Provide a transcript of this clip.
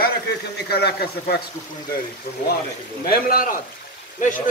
Iară cred că mi-e calea ca să fac scufundări. Oare, mem la Arad.